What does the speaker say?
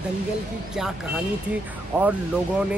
दंगल की क्या कहानी थी और लोगों ने।